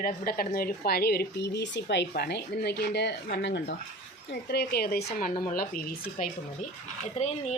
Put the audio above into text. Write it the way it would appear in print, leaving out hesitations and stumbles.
ഇവിടെ കിടന്ന ഒരു പഴയ ഒരു PVC പൈപ്പാണ്. ഇതിന് നോക്കി അതിന്റെ വണ്ണം കണ്ടോ? ഇത്രയൊക്കെ ഏകദേശം വണ്ണമുള്ള PVC pipe മതി. എത്രയും.